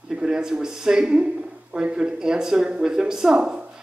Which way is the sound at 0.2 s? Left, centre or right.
Centre.